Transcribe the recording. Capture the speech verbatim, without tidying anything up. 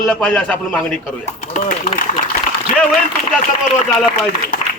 पाहिजे असं आपण मागणी करूया. जे होईल तुमच्या समोर झालं पाहिजे.